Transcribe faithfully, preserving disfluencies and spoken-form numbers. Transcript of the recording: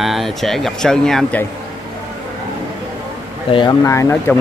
Sẽ gặp sư nha anh chị. Thì hôm nay nói chung.